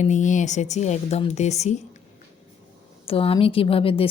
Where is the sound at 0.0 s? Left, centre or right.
Left.